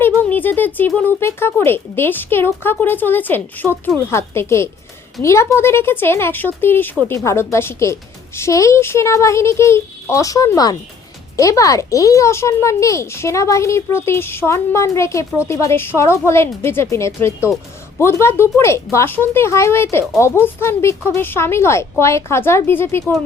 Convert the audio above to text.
এবং নিজেদের জীবন উপেক্ষা করে দেশকে রক্ষা করে চলেছেন শত্রুর হাত থেকে, নিরাপদে রেখেছেন 130 কোটি ভারতবাসীকে। সেই সেনাবাহিনীকেই অসম্মান। এবার এই অসম্মান নেই সেনাবাহিনীর প্রতি সম্মান রেখে প্রতিবাদে সরব হলেন বিজেপি নেতৃত্ব। বুধবার দুপুরে বাসন্তী হাইওয়েতে অবস্থান বিক্ষোভে সামিল হয় কয়েক হাজার বিজেপি কর্মী।